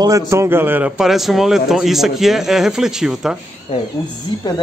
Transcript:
Moletom, galera. Parece um moletom. Isso aqui é refletivo, tá? É, o zíper.